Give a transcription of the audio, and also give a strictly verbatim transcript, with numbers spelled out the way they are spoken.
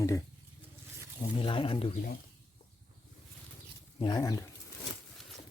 นี่เด้อ โอ้มีหลายอันอยู่พี่น้อง มีหลายอันอยู่